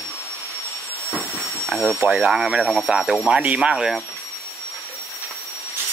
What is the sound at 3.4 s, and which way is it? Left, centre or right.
Speech, centre.